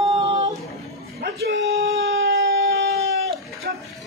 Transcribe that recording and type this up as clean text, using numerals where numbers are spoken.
Maju.